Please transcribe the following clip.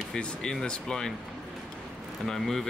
If it's in the spline and I move